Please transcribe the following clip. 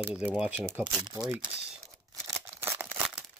Other than watching a couple breaks.